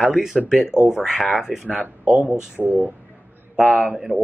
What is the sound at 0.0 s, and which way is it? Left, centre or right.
Speech, centre.